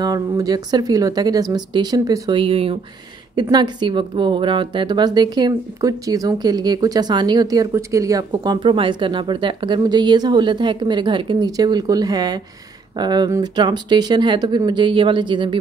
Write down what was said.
और मुझे अक्सर फील होता है कि जैसे मैं स्टेशन पे सोई हुई हूँ, इतना किसी वक्त वो हो रहा होता है। तो बस देखें, कुछ चीज़ों के लिए कुछ आसानी होती है और कुछ के लिए आपको कॉम्प्रोमाइज़ करना पड़ता है। अगर मुझे ये सहूलत है कि मेरे घर के नीचे बिल्कुल है ट्राम स्टेशन है, तो फिर मुझे ये वाली चीज़ें भी।